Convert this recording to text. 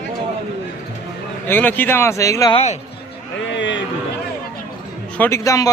এগুলো কি দাম আছে? এগুলো হয় সঠিক দাম।